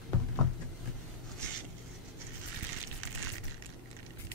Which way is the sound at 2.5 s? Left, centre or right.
Right.